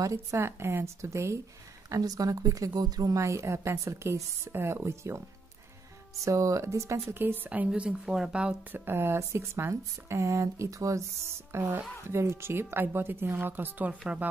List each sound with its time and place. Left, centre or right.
0.0 s a woman's voice: right
0.4 s speech: right
1.9 s a woman's voice: right
6.2 s a woman's voice: right
7.2 s speech: right; by 8.5 s centre
8.7 s speech: right